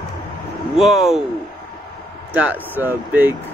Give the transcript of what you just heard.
Whoa, that's a big